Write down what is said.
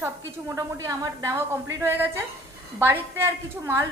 সব কিছু মোটামুটি আমার নেওয়া কমপ্লিট হয়ে গেছে। বাড়িতে আর কিছু মাল।